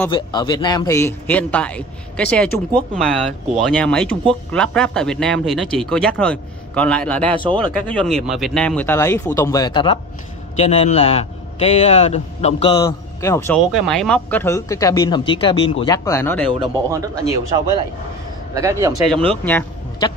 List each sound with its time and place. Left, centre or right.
0.1 s speech: centre
7.4 s speech: right
7.9 s a man's voice: centre
13.7 s speech: centre
16.9 s speech: centre
19.0 s speech: centre